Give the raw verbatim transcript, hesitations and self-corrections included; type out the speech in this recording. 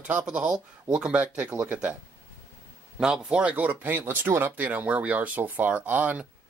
Top of the hull, we'll come back, take a look at that. Now, before I go to paint, let's do an update on where we are so far on